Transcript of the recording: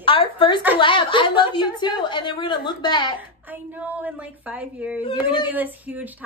Our first collab. I love you too. And then we're gonna look back. I know, in like 5 years, you're gonna be this huge